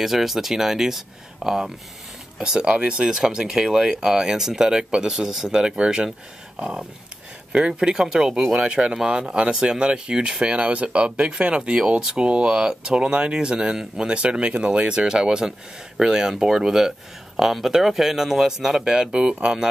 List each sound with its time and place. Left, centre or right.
0.0 s speech: centre
2.7 s speech: right
3.1 s speech: centre
7.5 s speech: centre
8.6 s speech: centre